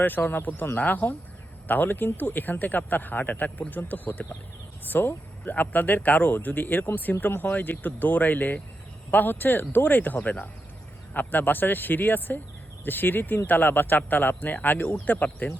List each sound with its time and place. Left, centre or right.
0.0 s speech: left